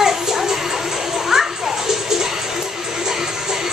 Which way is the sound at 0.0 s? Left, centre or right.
Centre.